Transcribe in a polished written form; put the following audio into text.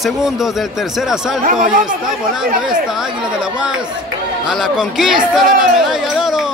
Segundos del tercer asalto y está volando esta águila de la UAS a la conquista de la medalla de oro.